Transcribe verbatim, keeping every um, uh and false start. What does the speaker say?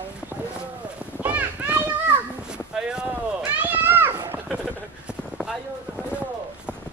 Ayo. Ayo. Ayo. Ayo.